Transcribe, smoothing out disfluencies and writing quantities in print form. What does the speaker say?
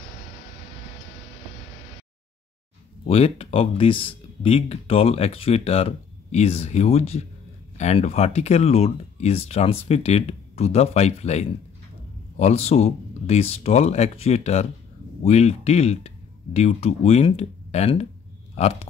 Weight of this big tall actuator is huge and vertical load is transmitted to the pipeline. Also, this tall actuator will tilt due to wind and earthquake.